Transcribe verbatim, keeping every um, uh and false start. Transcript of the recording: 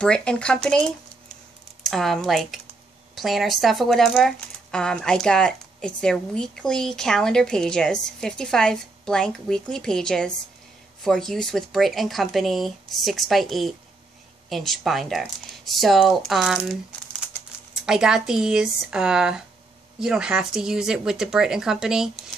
Britt and Company, um, like planner stuff or whatever. Um, I got, it's their weekly calendar pages, fifty-five blank weekly pages for use with Britt and Company six by eight inch binder. So um, I got these. Uh, you don't have to use it with the Britt and Company.